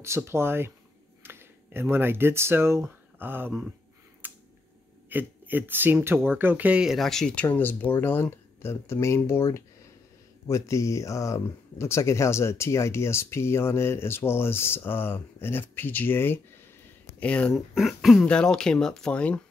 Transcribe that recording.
Supply. And when I did so, it seemed to work okay. It actually turned this board on, the main board, with the, looks like it has a TIDSP on it as well as an FPGA. And that all came up fine.